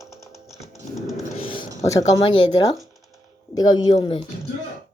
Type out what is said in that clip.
잠깐만, 얘들아. 내가 위험해.